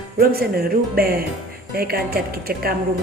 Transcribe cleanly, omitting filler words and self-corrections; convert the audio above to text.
ร่วมเสนอรูปแบบในการจัดกิจกรรมโรง